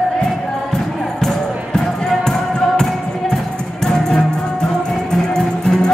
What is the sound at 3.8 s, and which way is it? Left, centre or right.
Music, centre.